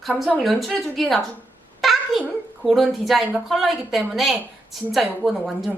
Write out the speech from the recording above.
감성을 연출해주기엔 아주 딱인 그런 디자인과 컬러이기 때문에 진짜 요거는 완전.